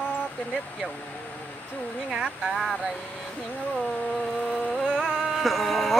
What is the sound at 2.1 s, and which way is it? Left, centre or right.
Speech, centre.